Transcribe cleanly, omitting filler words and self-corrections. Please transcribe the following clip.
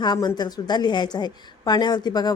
हा मंत्रसुद्धा लिहायचा आहे. पाण्यावरती बघा.